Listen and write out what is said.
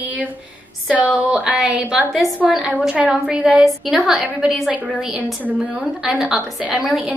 So I bought this one. I will try it on for you guys. You know how everybody's like really into the moon? I'm the opposite. I'm really